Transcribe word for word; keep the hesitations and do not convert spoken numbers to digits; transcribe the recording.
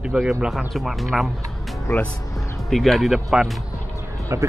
Di bagian belakang cuma enam plus tiga di depan. Tapi